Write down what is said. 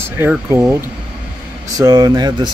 Air cooled. So, and they had this